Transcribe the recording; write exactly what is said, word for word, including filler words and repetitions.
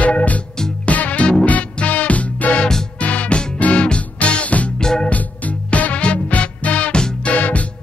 (no speech)